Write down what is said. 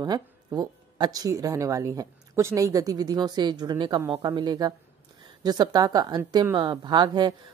है वो अच्छी रहने वाली हैं। कुछ नई गतिविधियों से जुड़ने का मौका मिलेगा। जो सप्ताह का अंतिम भाग है।